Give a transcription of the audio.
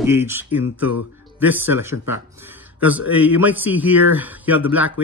Gauge into this selection pack. Because you might see here, you have the Black.